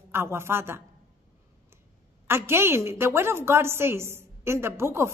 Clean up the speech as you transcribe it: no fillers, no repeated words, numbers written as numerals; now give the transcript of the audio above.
our Father. Again, the Word of God says in the book of